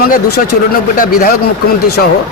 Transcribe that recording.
294টা বিধায়ক মুখ্যমন্ত্রী সহ।